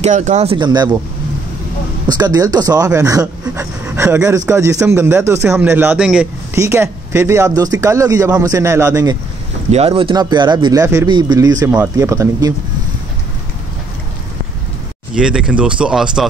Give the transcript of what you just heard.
क्या कहाँ से गंदा है वो? उसका दिल तो साफ़ है ना। अगर उसका जिस्म गंदा है तो उसे हम नहला देंगे, ठीक है। फिर भी आप दोस्ती कर लोगी जब हम उसे नहला देंगे। यार वो इतना प्यारा बिल्ला है, फिर भी बिल्ली उसे मारती है, पता नहीं क्यों। ये देखें दोस्तों, आस्ता।